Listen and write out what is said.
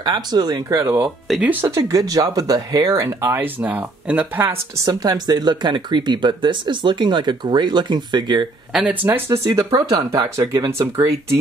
Absolutely incredible. They do such a good job with the hair and eyes now. In the past, sometimes they look kind of creepy, but this is looking like a great looking figure. And it's nice to see the proton packs are given some great